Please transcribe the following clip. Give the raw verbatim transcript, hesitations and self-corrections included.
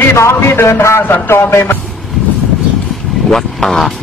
พี่น้องที่เดินทางสัญจรไปมา วัดป่า